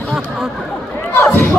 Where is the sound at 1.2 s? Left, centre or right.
Left.